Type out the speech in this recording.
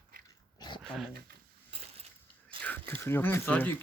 Küfür yok, küfür yok. Sadece.